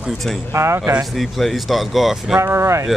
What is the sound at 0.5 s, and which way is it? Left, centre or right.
Speech, right.